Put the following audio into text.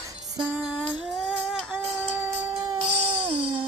สา